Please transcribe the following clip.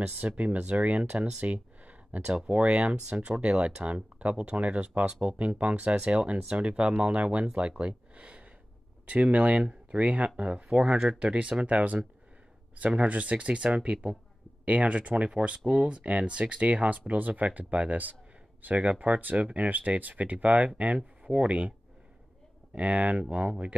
Mississippi, Missouri, and Tennessee until 4 a.m. Central Daylight Time. Couple tornadoes possible, ping pong size hail, and 75 mile an hour winds likely. 2,437,767 people, 824 schools, and 68 hospitals affected by this. So you got parts of Interstates 55 and 40. And, well, we got